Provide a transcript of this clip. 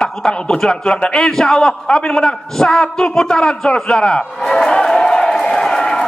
Takutan untuk curang-curang, dan insya Allah Amin menang satu putaran, saudara-saudara.